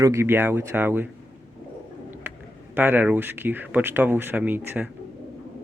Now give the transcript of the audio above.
Drugi biały cały. Parę ruskich, pocztową samicę.